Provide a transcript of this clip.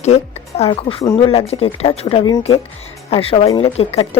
Cake, আর খুব সুন্দর লাগছে কেকটা, ছোটা ভীম কেক। আর সবাই মিলে কেক কাটতে।